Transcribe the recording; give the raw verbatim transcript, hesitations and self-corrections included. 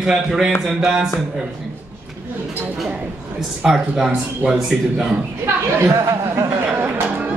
Clap your hands and dance and everything. Okay. It's hard to dance while seated down.